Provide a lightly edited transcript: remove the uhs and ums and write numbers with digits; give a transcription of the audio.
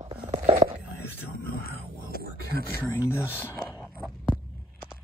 Okay, guys, don't know how well we're capturing this.